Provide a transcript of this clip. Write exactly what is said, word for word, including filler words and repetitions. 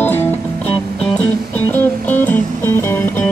(no speech)